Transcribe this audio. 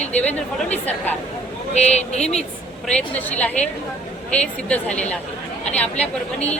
देवेंद्र फडणवीस सरकार हे नेहमीच प्रयत्नशील आहे, हे सिद्ध झालेलं आहे आणि आपल्या परभणी.